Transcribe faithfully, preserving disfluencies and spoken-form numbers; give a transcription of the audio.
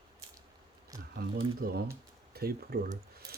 한 번 더 테이프를.